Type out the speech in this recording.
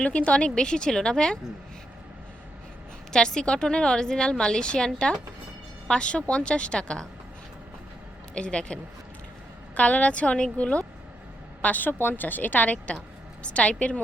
এগুলো কিন্তু অনেক বেশি ছিল না ভাইয়া? জার্সি কটনের অরিজিনাল মালয়েশিয়ানটা 550 টাকা। এই যে দেখেন, কালার আছে অনেকগুলো, 550। এটা আরেকটা স্টাইপের।